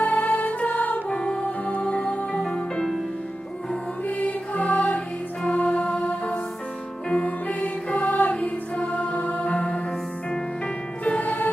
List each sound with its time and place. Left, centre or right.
0.0 s music: left
1.1 s music: centre
4.2 s music: left
11.1 s music: left